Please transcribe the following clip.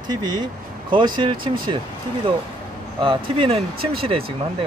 TV, 거실, 침실, TV는 침실에 지금 한 대가.